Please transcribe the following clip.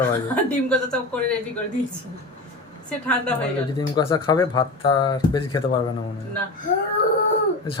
ডিম কষা সব করে রেডি করে দিয়েছি, সে ঠান্ডা হয়ে গেল। ডিম কষা খাবে, ভাতটা বেশি খেতে পারবে না মনে হয়। না।